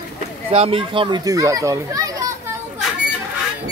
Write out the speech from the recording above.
Zammy, you can't really do that, darling.